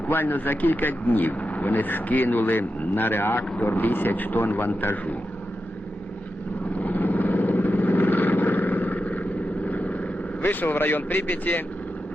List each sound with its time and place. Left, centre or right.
0.1 s speech: left
6.7 s vehicle: left
10.4 s speech: left